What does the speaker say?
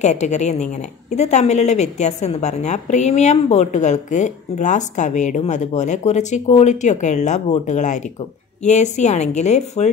Category എന്നിങ്ങനെ. ഇത് തമ്മിലുള്ള വ്യത്യാസം എന്ന് പറഞ്ഞാൽ പ്രീമിയം ബോട്ടുകൾക്ക് ഗ്ലാസ് കവേഡും അതുപോലെ കുറച്ച് ക്വാളിറ്റിയൊക്കെ ഉള്ള ബോട്ടുകളായിരിക്കും. AC ആണെങ്കിൽ ഫുൾ.